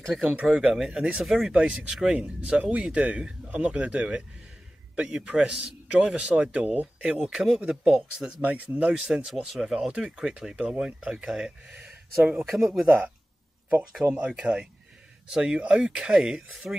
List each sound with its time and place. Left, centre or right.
0.3 s speech: right
7.2 s speech: centre
8.4 s speech: right
8.9 s speech: centre
11.8 s a sound: right
12.4 s speech: centre
12.8 s speech: centre
14.0 s speech: right
14.3 s speech: centre